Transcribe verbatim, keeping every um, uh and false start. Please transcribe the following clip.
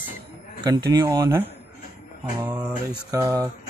Continue on है और इसका।